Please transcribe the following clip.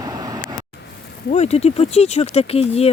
Ой, тут і потічок такий є.